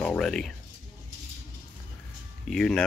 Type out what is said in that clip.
Already. You know.